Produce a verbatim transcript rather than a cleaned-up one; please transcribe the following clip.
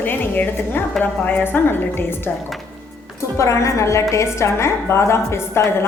நீங்கள் எடுத்துக்கங்க. அப்போ தான் பாயாசம் நல்ல டேஸ்ட்டாக இருக்கும். சூப்பரான நல்ல டேஸ்ட்டான பாதாம் பிஸ்தா இதெல்லாம்.